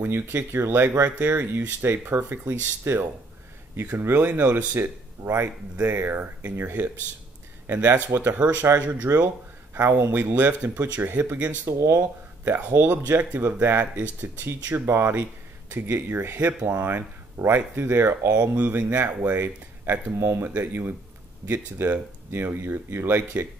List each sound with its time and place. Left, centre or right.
0.0 s speech: right
1.0 s speech: right
4.8 s speech: right
8.1 s speech: right
8.4 s speech: right
9.8 s speech: right
11.3 s speech: right
11.6 s speech: right
12.0 s speech: right
16.3 s speech: right
20.2 s speech: right